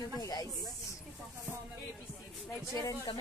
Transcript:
Guys. Like, share and comment.